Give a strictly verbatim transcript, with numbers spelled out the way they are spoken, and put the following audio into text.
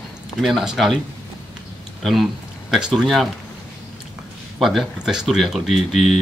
Ini enak sekali dan teksturnya kuat ya, bertekstur ya kalau di, di.